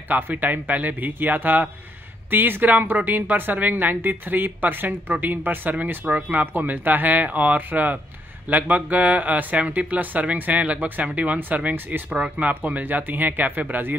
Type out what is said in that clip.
काफ़ी टाइम पहले भी किया था। 30 gram protein per serving, 93% protein पर सर्विंग इस प्रोडक्ट में आपको मिलता है और लगभग 70 प्लस सर्विंग्स हैं, लगभग 71 सर्विंग्स इस प्रोडक्ट में आपको मिल जाती हैं कैफ़े ब्राज़ील।